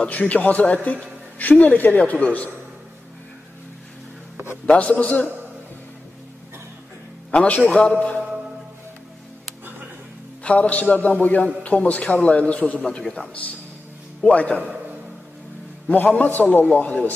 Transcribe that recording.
Chunki hozir aytdik, shunday kelyapti o'zi. Darsimizni ana shu g'arb tarixchilardan bo'lgan Tomas Karlaylning so'zi bilan tugatamiz. U aytadi: Muhammad sallallohu alayhi.